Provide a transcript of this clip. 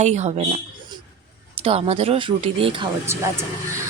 হবে না। তো আমাদেরও রুটি দিয়েই খাওয়া হচ্ছিলো। আচ্ছা।